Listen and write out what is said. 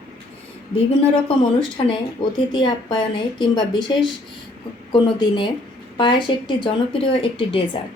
বিভিন্ন রকম অনুষ্ঠানে, অতিথি আপ্যায়নে কিংবা বিশেষ কোনো দিনে পায়েস একটি জনপ্রিয় একটি ডেজার্ট।